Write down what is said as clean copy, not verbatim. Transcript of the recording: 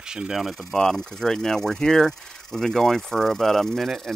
Down at the bottom, because right now we're here. We've been going for about a minute and